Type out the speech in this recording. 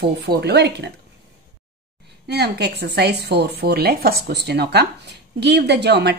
4.4 വരയ്ക്കുന്നത്. ഇനി നമുക്ക് എക്സസൈസ് 4.4 ഫസ്റ്റ് ക്വസ്റ്റ്യൻ നോക്കാം. Give the geometric